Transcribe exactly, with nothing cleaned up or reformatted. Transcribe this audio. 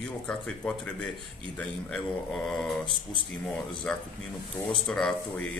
Bilo kakve potrebe i da im evo spustimo zakupninu prostora, a to je.